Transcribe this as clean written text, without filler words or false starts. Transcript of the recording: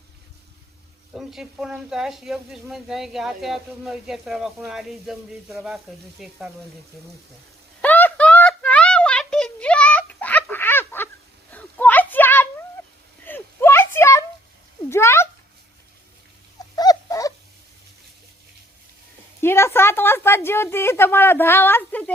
तुमची पूनम तर अशी एक दिवस म्हणत नाही की आता तू मग जत्रा बाकून आली, जमली, तुला भाकर देते, कालवण देते म्हणते. What is joke? Question, question, joke. हिला 7 वाजता जेवते तर मला 10 वाजते.